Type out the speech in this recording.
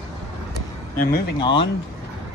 Now moving on.